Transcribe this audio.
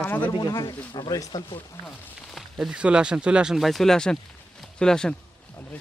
আমাদের মনে হয় আমরা স্থান এদিক চলে আসেন, চলে আসেন ভাই, চলে আসেন, চলে আসেন। আমরা।